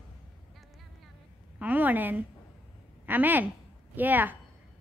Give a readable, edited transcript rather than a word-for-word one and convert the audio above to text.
I want in. I'm in. Yeah.